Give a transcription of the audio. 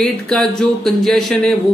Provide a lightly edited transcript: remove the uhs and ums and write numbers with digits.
पेट का जो कंजेशन है वो।